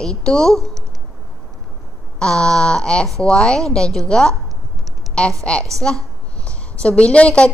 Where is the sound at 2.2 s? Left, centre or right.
Centre.